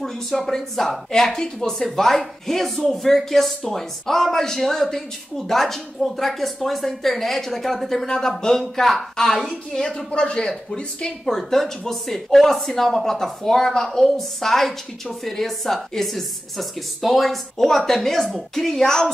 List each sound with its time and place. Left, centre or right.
0.0 s a woman's voice: centre
11.2 s a woman's voice: centre